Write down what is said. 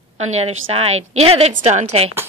On the other side. Yeah, that's Dante.